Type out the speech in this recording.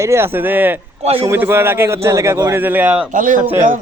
আছে যে সমিতি করার আগে করছে এলাকা কমিউনিটি এলাকা।